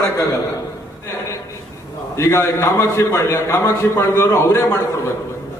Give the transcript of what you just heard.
ಮಾಡಕ್ಕಾಗಲ್ಲ. ಈಗ ಕಾಮಾಕ್ಷಿ ಪಾಳ್ಯದವರು ಅವರೇ ಮಾಡ್ಕೊಡ್ಬೇಕು.